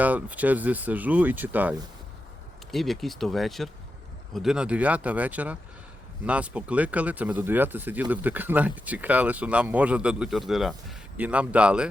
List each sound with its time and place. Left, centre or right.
0.0 s speech: centre
2.7 s speech: centre